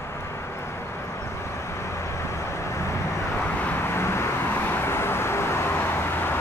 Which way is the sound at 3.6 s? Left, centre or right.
Left.